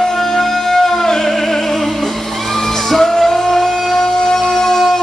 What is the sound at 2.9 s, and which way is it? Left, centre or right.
Music, centre.